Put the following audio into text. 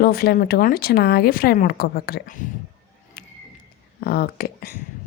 Low flame ಇಟ್ಕೊಂಡು ಚೆನ್ನಾಗಿ fry ಮಾಡ್ಕೋಬೇಕ್ರಿ. Okay.